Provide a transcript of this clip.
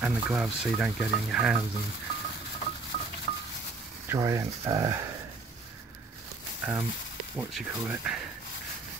And the gloves so you don't get it in your hands and try and what do you call it?